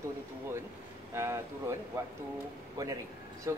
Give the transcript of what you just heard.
Ni turun waktu cornering. So.